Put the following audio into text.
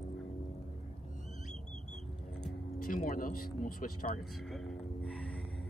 Two more of those, and we'll switch targets. Okay.